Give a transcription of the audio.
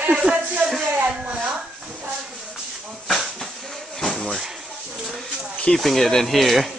And we're keeping it in here.